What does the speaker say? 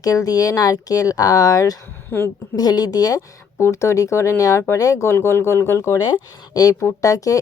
নারকেল আর ভেলি দিয়ে পুর তৈরি করে নেওয়ার পরে গোল গোল গোল গোল করে এই পুরটাকে।